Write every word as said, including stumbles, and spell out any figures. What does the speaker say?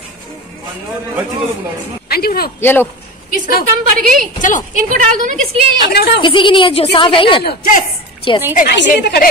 Aunty उठाओ। ये लो। किसको कम पड़ गई? चलो इनको डाल दो ना, किसकी है ये? अपना उठाओ। किसी की नहीं है, जो साफ है ये। चेस। चेस। इसीलिए तो खड़े।